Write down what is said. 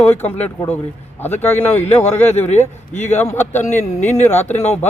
ಹೋಗಿ ಕಂಪ್ಲೇಂಟ್ ಕೊಡೋಗ್ರಿ. ಅದಕ್ಕಾಗಿ ನಾವು ಇಲ್ಲೇ ಹೊರಗೆ ಇದೀವಿ ರೀ. ಈಗ ಮತ್ತೆ ನಿನ್ನೆ ರಾತ್ರಿ ನಾವು.